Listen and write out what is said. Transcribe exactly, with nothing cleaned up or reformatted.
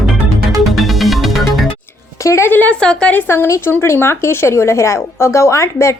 ખેડા જિલ્લા સહકારી સંઘની ચૂંટણીમાં કેસરીયો લહેરાયો. અગાઉ આઠ બેઠ.